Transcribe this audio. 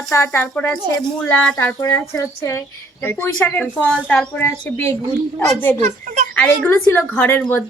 তারপরে আছে মূলা, তারপরে আছে হচ্ছে পুঁই শাকের ফল, তারপরে আছে বেগুন, বেগুন। আর এগুলো ছিল ঘরের মধ্যে।